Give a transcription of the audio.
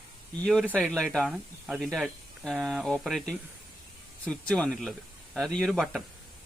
ഈ ഒരു സൈഡിലായിട്ടാണ് അതിന്റെ ഓപ്പറേറ്റിംഗ് സ്വിച്ച് വന്നിട്ടുള്ളത്, അതായത് ഈ ഒരു ബട്ടൺ.